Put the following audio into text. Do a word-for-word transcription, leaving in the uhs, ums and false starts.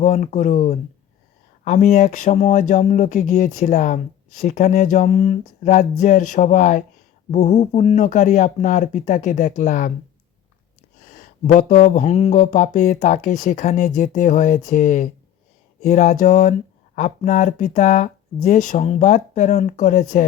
করুন। আমি এক সময় যমলোকে গিয়েছিলাম, সেখানে যমরাজ্যের সভায় বহু পুণ্যকারী আপনার পিতাকে দেখলাম। ব্রতভঙ্গ পাপে তাকে সেখানে যেতে হয়েছে। হে রাজন, আপনার পিতা যে সংবাদ প্রেরণ করেছে।